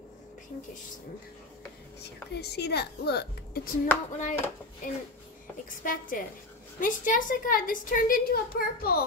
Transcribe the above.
Pinkish thing. So you guys see that? Look, it's not what I expected. Miss Jessica, this turned into a purple.